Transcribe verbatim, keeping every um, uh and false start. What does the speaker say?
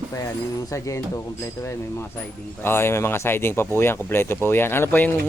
Pa yan, yung sa Gento, kompleto yan, may mga siding pa. Oh, may mga siding pa po yan, kompleto po yan. Ano po yung